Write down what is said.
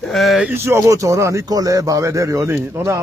Issue ọghe otọ na ni kọlẹ ba vbe ẹdẹrriọ ni, ne ọ na.